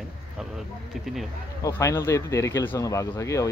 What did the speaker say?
अब त्यति नै हो। अब फाइनल त यति धेरै खेलिसक्नु भएको छ कि अब।